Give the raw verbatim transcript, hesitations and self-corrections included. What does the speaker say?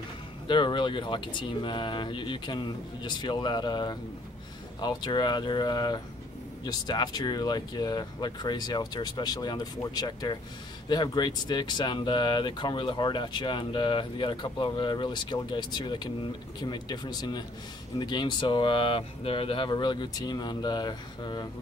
They're a really good hockey team. Uh, you, you can just feel that uh, out there. Uh, they're uh, just after you like uh, like crazy out there, especially on the forecheck there. They have great sticks and uh, they come really hard at you, and uh, they got a couple of uh, really skilled guys too that can can make difference in the, in the game. So uh, they they have a really good team, and uh, uh,